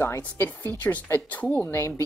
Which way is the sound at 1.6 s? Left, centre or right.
Left.